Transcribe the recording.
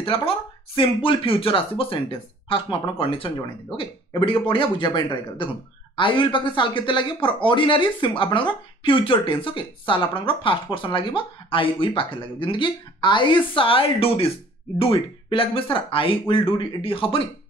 ଯେତେବେଳେ ଆପଣଙ୍କର simple future ଆସିବ ସେଣ୍ଟେନ୍ସ। ଫାଷ୍ଟ ମୁଁ ଆପଣଙ୍କ କଣ୍ଡିସନ ଜଣେଇଦେଲି, ଓକେ। ଏବେ ଟିକେ ପଢ଼ିବା, ବୁଝିବା ପାଇଁ ଟ୍ରାଏ କର। ଦେଖନ୍ତୁ, I will ପାଖରେ ସାଲ୍ କେତେ ଲାଗିବ ଫର୍ ଅର୍ଡିନାରୀ ଆପଣଙ୍କର future tense, okay. ସାଲ୍ ଆପଣଙ୍କର ଫାର୍ଷ୍ଟ ପର୍ସନ ଲାଗିବ, I V ପାଖରେ ଲାଗିବ। ଯେମିତିକି I shall do this, do it. ପିଲା କହିବେ, sir, I will do it ହବନି?